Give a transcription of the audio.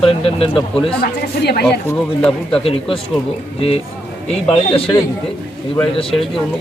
Superintendent of police of Purba Medinipur, তাকে request করব যে এই বাড়িটা ছেড়ে দিতে, এই বাড়িটা ছেড়ে দিয়ে অন্য।